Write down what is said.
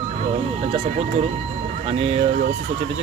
त्यांच्या सपोर्ट करू आणि व्यवस्थित स्वच्छतेचे.